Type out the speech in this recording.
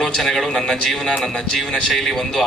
ಆಲೋಚನೆಗಳು, ನನ್ನ ಜೀವನ, ನನ್ನ ಜೀವನ ಶೈಲಿ ಒಂದು.